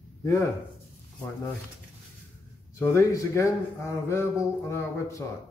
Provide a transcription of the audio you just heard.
Yeah, quite nice. So these again are available on our website.